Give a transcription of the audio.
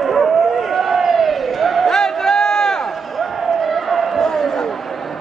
Dai, Andrea!